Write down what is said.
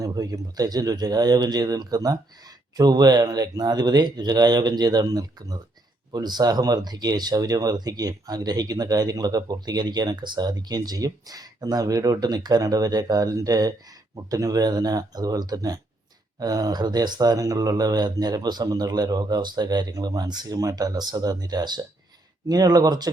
അനുഭവിക്കും. പ്രത്യേകിച്ചും രുചകായോഗം ചെയ്ത് നിൽക്കുന്ന ചൊവ്വയാണ് ലഗ്നാധിപതി, രുചകായോഗം ചെയ്താണ് നിൽക്കുന്നത്. ഉത്സാഹം വർദ്ധിക്കുകയും ശൗര്യം വർദ്ധിക്കുകയും ആഗ്രഹിക്കുന്ന കാര്യങ്ങളൊക്കെ പൂർത്തീകരിക്കാനൊക്കെ സാധിക്കുകയും ചെയ്യും. എന്നാൽ വീട് വിട്ട് നിൽക്കാനിടവരെ കാലിന്റെ മുട്ടിന് വേദന, അതുപോലെ തന്നെ ഹൃദയസ്ഥാനങ്ങളിലുള്ള വേദന, ഞരമ്പ് സംബന്ധമുള്ള രോഗാവസ്ഥ കാര്യങ്ങൾ, മാനസികമായിട്ട് അലസത, നിരാശ, ഇങ്ങനെയുള്ള കുറച്ച്.